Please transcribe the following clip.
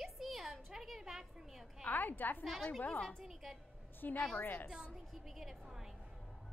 You see him, try to get it back for me, okay? I definitely will. I don't think he's up to any good. He never is. I also don't think he'd be good at flying.